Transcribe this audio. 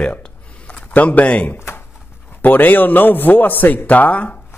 Também. Porém, eu não vou aceitar.